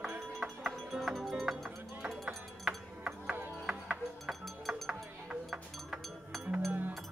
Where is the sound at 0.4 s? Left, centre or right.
Centre.